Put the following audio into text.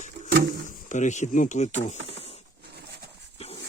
Перехідну плиту.